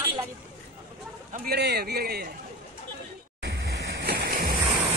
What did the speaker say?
हम बिगड़ गए, बिगड़ गए।